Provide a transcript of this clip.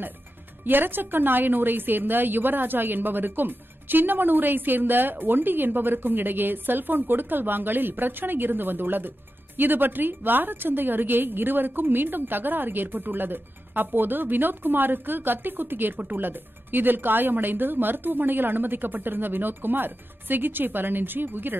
எரச்சக்கநாயனூரை சேர்ந்த யுவராஜா என்பவருக்கும் சின்னமனூரை சேர்ந்த ஒண்டி என்பவருக்கும் இடையே செல்போன் கொடுக்கல் வாங்கலில் பிரச்சினை இருந்து வந்துள்ளது. இதுபற்றி வாரச்சந்தை அருகே இருவருக்கும் மீண்டும் தகராறு ஏற்பட்டுள்ளது. அப்போது வினோத்குமாருக்கு கத்திக்குத்து ஏற்பட்டுள்ளது. இதில் காயமடைந்து மருத்துவமனையில் அனுமதிக்கப்பட்டிருந்த வினோத்குமார் சிகிச்சை பலனின்றி உயிரிழந்தார்.